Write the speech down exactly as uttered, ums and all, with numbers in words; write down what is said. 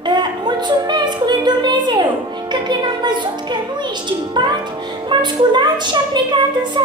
Mulțumesc lui Dumnezeu că când am văzut că nu ești în pat, m-am sculat și am plecat în